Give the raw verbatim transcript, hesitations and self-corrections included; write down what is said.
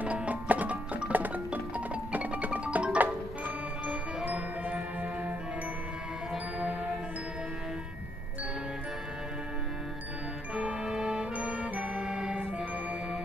(no speech)